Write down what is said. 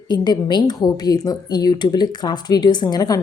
എന്റെ മെയിൻ ഹോബിയായിരുന്നു ഈ യൂട്യൂബിൽ ക്രാഫ്റ്റ് വീഡിയോസ് ഇങ്ങനെ.